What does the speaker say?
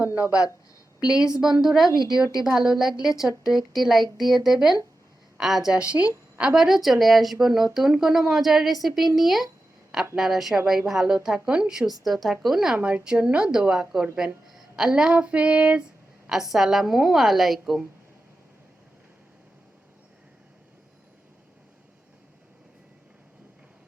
ধন্যবাদ। প্লিজ বন্ধুরা, ভিডিওটি ভালো লাগলে ছোট্ট একটি লাইক দিয়ে দেবেন। আজ আসি, আবারও চলে আসব নতুন কোনো মজার রেসিপি নিয়ে। আপনারা সবাই ভালো থাকুন, সুস্থ থাকুন, আমার জন্য দোয়া করবেন। আল্লাহ হাফেজ। আসসালামু আলাইকুম।